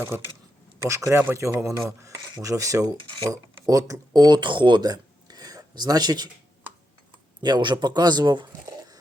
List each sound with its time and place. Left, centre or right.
0.1 s speech: right
0.8 s speech: right
3.0 s mechanisms: right
3.2 s speech: right
7.4 s speech: right